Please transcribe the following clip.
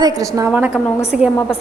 கிருஷ்ணா. வணக்கம். நான் உங்கள் சிகி அம்மா.